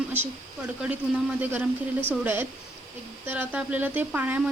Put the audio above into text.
असे कडकडीत उन्हामध्ये गरम केलेले सोडे आहेत. एक तर आता आपल्याला ते पाण्यामध्ये.